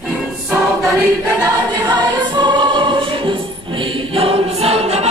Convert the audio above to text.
O sol da liberdade, raios fúlgidos, brilhou no céu da.